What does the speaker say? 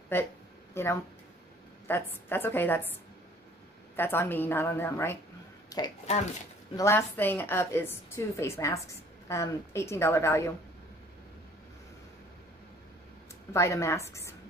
But, you know, that's okay. That's on me, not on them, right? Okay. The last thing up is two face masks, $18 value. Vitamasks.